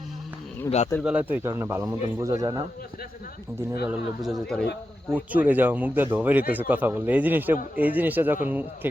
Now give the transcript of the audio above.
রাতের বেলায় তো এই কারণে ভালো মতন বোঝা যায় না, দিনের বেলা হলে বোঝা যায়। তার এই প্রচুর এই যাওয়া মুখ দিয়ে ধোয়া বেরিতেছে কথা বললে। এই জিনিসটা যখন মুখ থেকে।